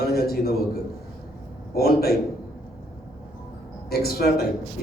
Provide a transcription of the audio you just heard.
ഞാൻ ചെയ്യുന്ന work on time, extra time.